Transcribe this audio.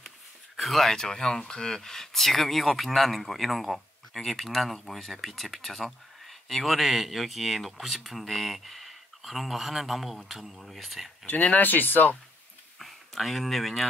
그거 알죠, 형? 그 지금 이거 빛나는 거 이런 거 여기에 빛나는 거 보이세요? 빛에 비쳐서 이거를 여기에 놓고 싶은데 그런 거 하는 방법은 전 모르겠어요. 준이는 할 수 있어. 아니 근데 왜냐.